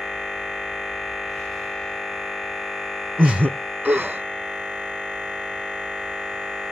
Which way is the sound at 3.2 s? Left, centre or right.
Right.